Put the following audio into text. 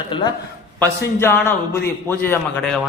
இடத்துல பசுஞ்சான விபூதி பூஜை ஜாமான் கடையில்.